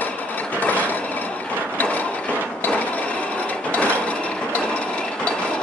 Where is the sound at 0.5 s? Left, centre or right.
Left.